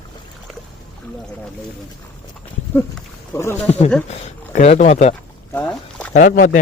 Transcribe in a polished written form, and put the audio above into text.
Correct ಮಾತ, correct ಮಾತು.